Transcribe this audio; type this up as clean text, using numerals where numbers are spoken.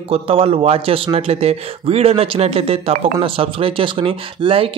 కొత్త వాళ్ళు వాచ్ చేస్తున్నట్లయితే, వీడియో నచ్చినట్లయితే తప్పకుండా సబ్స్క్రైబ్ చేసుకుని లైక్.